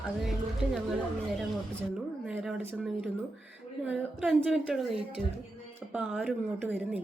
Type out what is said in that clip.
അത് കഴിഞ്ഞിട്ട് ഞങ്ങൾ നേരെ അങ്ങോട്ട് ചെന്നു. നേരെ അവിടെ ചെന്ന് ഇരുന്നു. ഞാൻ ഒരു 5 മിനിറ്റ് അവിടെ വെയിറ്റ് ചെയ്തു. അപ്പോൾ ആരും ഇങ്ങോട്ട് വരുന്നില്ല.